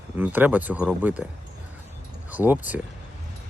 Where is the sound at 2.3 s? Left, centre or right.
Centre.